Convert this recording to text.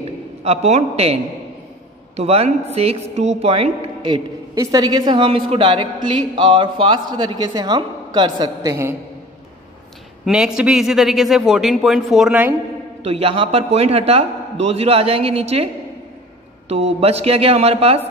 Upon 10, तो 162.8। इस तरीके से हम इसको डायरेक्टली और फास्ट तरीके से हम कर सकते हैं। नेक्स्ट भी इसी तरीके से 14.49, तो यहाँ पर पॉइंट हटा, 2 0 आ जाएंगे नीचे, तो बच क्या गया हमारे पास?